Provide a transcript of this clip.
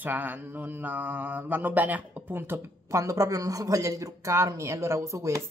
Cioè, non vanno bene appunto quando proprio non ho voglia di truccarmi e allora uso questi.